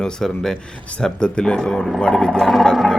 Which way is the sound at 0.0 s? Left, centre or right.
Centre.